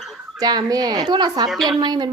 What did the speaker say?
จ้าแม่ โทรศัพท์เปลี่ยนใหม่แม่น